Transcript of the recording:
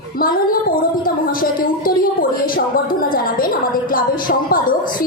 মাননীয় পৌরপিতা মহাশয়কে উত্তরীয় পরিয়ে সংবর্ধনা জানাবেন আমাদের ক্লাবের সম্পাদক শ্রী।